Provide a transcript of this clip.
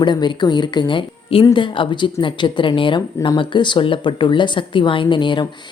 வரைக்கும் இருக்குங்க. இந்த அபிஜித் நட்சத்திர நேரம் நமக்கு சொல்லப்பட்டுள்ள சக்தி வாய்ந்த நேரம்.